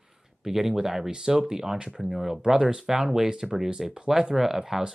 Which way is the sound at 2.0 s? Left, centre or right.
Centre.